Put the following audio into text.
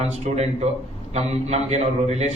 ನಾನು student, ನಮ್ಗೇನಾದ್ರು relation.